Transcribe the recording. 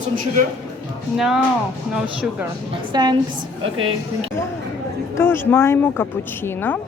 Some sugar? No, no sugar. Thanks. Okay, thank you. Тож маємо капучино.